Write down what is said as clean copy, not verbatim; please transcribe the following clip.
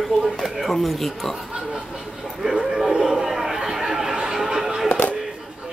小麦粉。